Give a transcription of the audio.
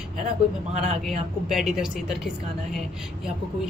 है ना, कोई मेहमान आ गए, आपको बेड इधर से इधर खिसकाना है, या आपको कोई।